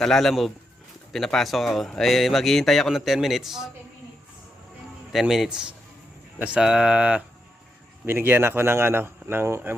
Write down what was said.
Sa Lalamove, pinapasok ako. Ay, maghihintay ako ng 10 minutes. 10 minutes. Tapos, binigyan ako ng ano, ng